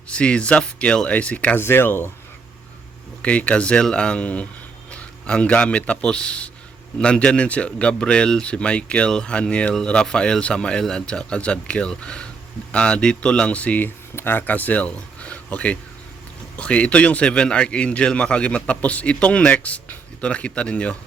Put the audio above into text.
Si Zafkiel ay si Kazel. Okay, Kazel ang gamit. Tapos nandyan din si Gabriel, si Michael, Haniel, Raphael, Samael, at saka Zadkiel. Dito lang si Kazel. Okay. Okay, ito yung 7 Archangel, mga kagimat. Tapos itong next, ito nakita ninyo.